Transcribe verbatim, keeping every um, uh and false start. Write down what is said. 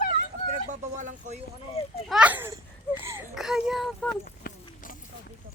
Ang pinagbabawalan ko yung ano. Kaya pa.